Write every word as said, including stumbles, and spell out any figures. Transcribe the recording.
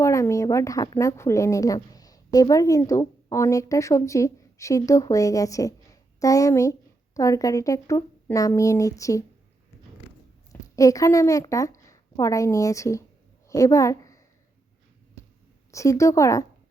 পর আমি এবার ঢাকনা খুলে নিলাম। এবার কিন্তু অনেকটা সবজি সিদ্ধ হয়ে গেছে, তাই আমি তরকারিটা একটু নামিয়ে নিচ্ছি। এখানে আমি একটা কড়াই নিয়েছি। এবার সিদ্ধ করা।